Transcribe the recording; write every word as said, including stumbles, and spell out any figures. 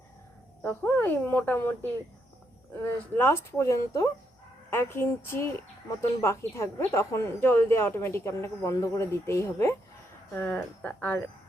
তখন ওই মোটামুটি লাস্ট পর্যন্ত এক ইঞ্চি মতন বাকি থাকবে, তখন জল দিয়ে অটোমেটিক আপনাকে বন্ধ করে দিতেই হবে। আর।